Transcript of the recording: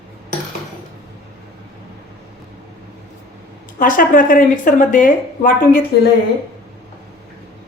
अशा प्रकारे मिक्सरमध्ये वाटून घेतलेलं आहे.